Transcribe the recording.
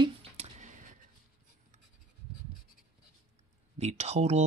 The total